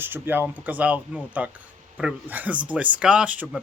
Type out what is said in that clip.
Щоб я вам показав, ну так, зблизька, щоб ми